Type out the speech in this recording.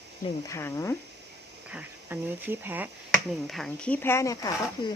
1 ถัง ค่ะ อันนี้ขี้แพะ1ถังขี้แพะเนี่ยค่ะก็คือ